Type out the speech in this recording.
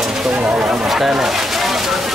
ទងល្អល្អមែនតើនេះ។